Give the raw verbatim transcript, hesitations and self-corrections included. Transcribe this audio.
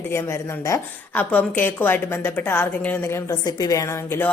ഞാൻ വരുന്നുണ്ട്. അപ്പം കേക്കുമായിട്ട് ബന്ധപ്പെട്ട് ആർക്കെങ്കിലും എന്തെങ്കിലും റെസിപ്പി വേണമെങ്കിലോ.